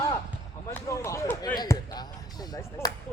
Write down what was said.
반말 들어오라. Nice nice.